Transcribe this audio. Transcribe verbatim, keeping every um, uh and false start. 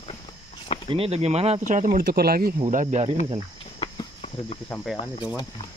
Ini udah gimana tuh, nanti mau ditukar lagi? Udah biarin sana. Rezeki sampean itu mah.